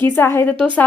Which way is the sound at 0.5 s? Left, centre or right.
Centre.